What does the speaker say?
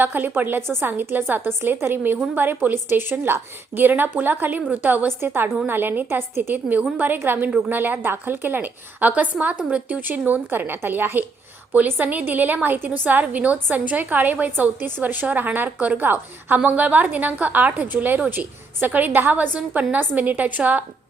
पुलाखाली पडल्याचं सांगितलं जात असले तरी मेहुणबारे पोलीस स्टेशनला गिरणा पुलाखाली मृत अवस्थेत आढळून आल्याने त्या स्थितीत मेहुणबारे ग्रामीण रुग्णालयात दाखल केल्याने अकस्मात मृत्यूची नोंद करण्यात आली आहे. पोलिसांनी दिलेल्या माहितीनुसार विनोद संजय काळे, वय 34 वर्ष, राहणार करगाव, हा मंगळवार दिनांक 8 जुलै रोजी सकाळी 10 वाजून 50 मिनिटाच्या.